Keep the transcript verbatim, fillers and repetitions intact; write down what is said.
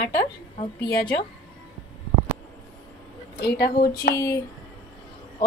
ଟମାଟର ଆଉ ପିଆଜ। ଏଇଟା ହେଉଛି।